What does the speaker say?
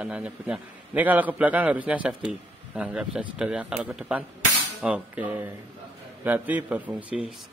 Nyebutnya. Ini kalau ke belakang harusnya safety. Nah, nggak bisa jedor ya. Kalau ke depan, oke, berarti berfungsi.